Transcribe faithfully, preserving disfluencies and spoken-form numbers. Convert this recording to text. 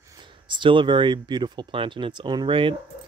Still a very beautiful plant in its own right.